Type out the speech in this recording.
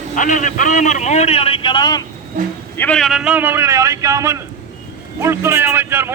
அல்லது பிரதமர் மோடி அழைக்கலாம். இவர்கள் எல்லாம் அவர்களை அழைக்காமல் உள்துறை அமைச்சர்.